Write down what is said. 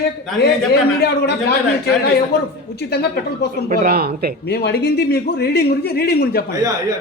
ఏ media వాడు కూడా black mail చేయాలా? ఎవరు ఉచితంగా పెట్రోల్ పోసుకొని పోరా? అంతే. మేము అడిగింది మీకు రీడింగ్ గురించి చెప్పండి.